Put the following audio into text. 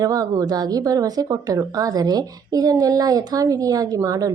ನೆರವಾಗುವುದಾಗಿ ಭರವಸೆ ಕೊಟ್ಟರು. ಆದರೆ ಇದನ್ನೆಲ್ಲ ಯಥಾವಿಧಿಯಾಗಿ ಮಾಡಲು.